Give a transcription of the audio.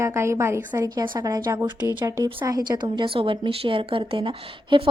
काही बारीक सारीक या सगळ्या ज्या गोष्टी, ज्या टिप्स आहेत, ज्या तुमच्यासोबत मी शेअर करते ना, हे.